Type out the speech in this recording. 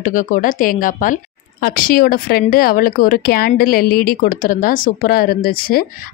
கூட தேங்காய் பால். அக்ஷியோட ஃப்ரெண்டு அவளுக்கு ஒரு கேண்டில் LED கொடுத்துருந்தா, சூப்பராக இருந்துச்சு.